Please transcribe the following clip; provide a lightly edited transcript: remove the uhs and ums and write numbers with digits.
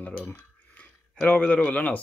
Rum. Här har vi då rullarna.